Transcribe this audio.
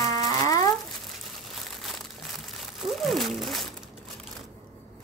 Ooh.